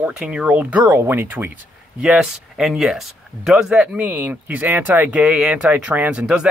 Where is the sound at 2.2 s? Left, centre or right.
Centre.